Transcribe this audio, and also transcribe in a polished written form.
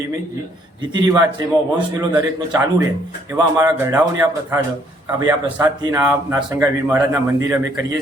રીતિ રિવાજ છે એમાં વંશવેલો દરેકનો ચાલુ રહે એવા અમારા ગરડાઓની આ પ્રથા છે કે ભાઈ આ પ્રસાદથી આ નારસંગા વીર મહારાજના મંદિરે અમે કરીએ.